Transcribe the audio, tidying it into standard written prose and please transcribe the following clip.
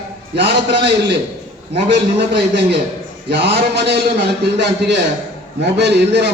ಯಾರ ಹತ್ರನೇ ಇರಲಿ ಮೊಬೈಲ್, ನಿಮ್ಮ ಹತ್ರ ಇದ್ದಂಗೆ. ಯಾರ ಮನೆಯಲ್ಲೂ ನನಗೆ ತಿಳಿದ ಅಂತಿಗೆ ಮೊಬೈಲ್ ಇಲ್ದಿರೋ.